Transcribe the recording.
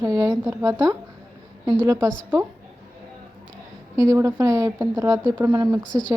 Fry అయిన తర్వాత ఇందులో పసుపు, ఇది కూడా ఫ్రై అయిపోయిన తర్వాత ఇప్పుడు మనం మిక్సీ.